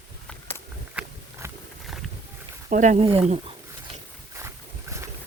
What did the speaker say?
ഒരങ്ങ് ചെന്നു.